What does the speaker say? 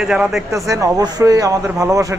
যারা দেখতেছেন অবশ্যই আমাদের ভালোবাসা।